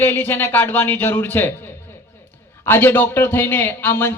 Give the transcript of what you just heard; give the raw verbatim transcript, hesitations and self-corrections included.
રહેલી છે એને કાઢવાની જરૂર છે. આજે ડોક્ટર થઈને આ મંચ.